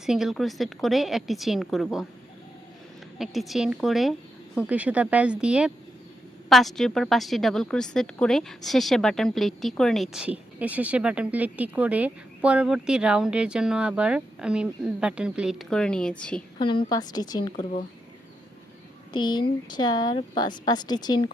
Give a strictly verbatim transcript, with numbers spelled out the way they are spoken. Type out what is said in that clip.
Single crochet করে একটি chain করব। একটি চেন করে হুকে সুতা প্যাচ দিয়ে পাঁচটির উপর পাঁচটি ডাবল ক্রোশেট করে শেষে বাটন প্লেটটি করে নিচ্ছি। এই শেষে বাটন প্লেটটি করে পরবর্তী রাউন্ডের জন্য আবার আমি বাটন প্লেট করে নিয়েছি। এখন আমি পাঁচটি চেন করব, তিন চার পাঁচ, পাঁচটি চেন।